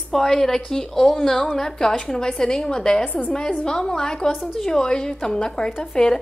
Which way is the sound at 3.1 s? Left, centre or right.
Left.